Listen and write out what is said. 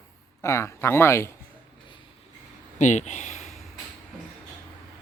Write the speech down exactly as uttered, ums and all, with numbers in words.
อ่า ถังใหม่ นี่